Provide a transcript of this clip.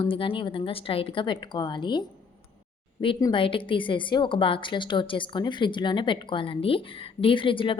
ముందుగానే ఈ విధంగా స్ట్రైట్గా పెట్టుకోవాలి. వీటిని బయటకు తీసేసి ఒక బాక్స్లో స్టోర్ చేసుకొని ఫ్రిడ్జ్లోనే పెట్టుకోవాలండి. డీ ఫ్రిడ్జ్లో.